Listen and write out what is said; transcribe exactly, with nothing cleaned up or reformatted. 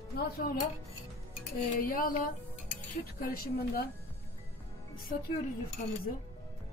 Daha sonra e, yağla süt karışımından ıslatıyoruz yufkamızı.